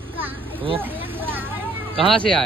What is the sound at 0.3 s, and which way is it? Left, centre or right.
Children playing, centre.